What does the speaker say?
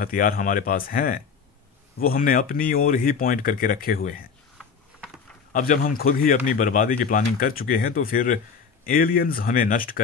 हथियार हमारे पास हैं वो हमने अपनी ओर ही पॉइंट करके रखे हुए हैं। अब जब हम खुद ही अपनी बर्बादी की प्लानिंग कर चुके हैं तो फिर एलियंस हमें नष्ट।